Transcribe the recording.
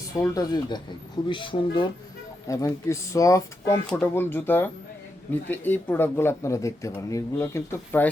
সোলটা যদি দেখাই, খুবই সুন্দর এবং কি সফট কমফোর্টেবল জুতা নিতে এই প্রোডাক্টগুলো আপনারা দেখতে পারেন। এগুলো কিন্তু প্রাইস।